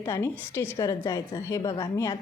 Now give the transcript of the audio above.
आणि स्टिच करत जायचं. हे बघा, मी आता.